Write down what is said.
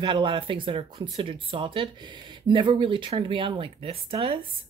Had a lot of things that are considered salted. Never really turned me on like this does.